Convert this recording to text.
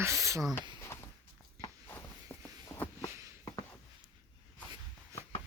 Краса.